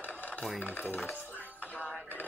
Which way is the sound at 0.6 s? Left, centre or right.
Left.